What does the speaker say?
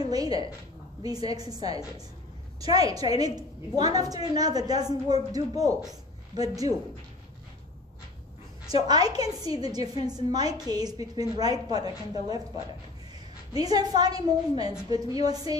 Related, these exercises. Try it, try it. And it one after another doesn't work, do both, but do. So I can see the difference in my case between right buttock and the left buttock. These are funny movements, but you are saying